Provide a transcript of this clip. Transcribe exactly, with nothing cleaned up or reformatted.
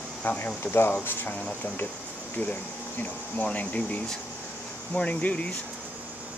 Out here with the dogs, trying to let them get do their, you know, morning duties. Morning duties.